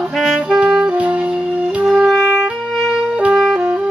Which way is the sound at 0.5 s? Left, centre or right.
Centre.